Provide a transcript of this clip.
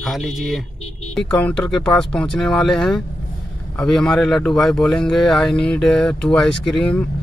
खा लीजिए। काउंटर के पास पहुंचने वाले हैं। अभी हमारे लड्डू भाई बोलेंगे I need 2 ice cream.